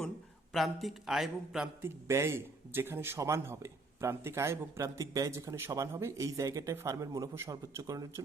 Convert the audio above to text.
প্রান্তিক আয় এবং প্রান্তিক ব্যয় যেখানে সমান হবে, প্রান্তিক আয় এবং প্রান্তিক ব্যয় যেখানে সমান হবে, এই জায়গাটায় ফার্মের মুনাফা সর্বোচ্চকরণের জন্য।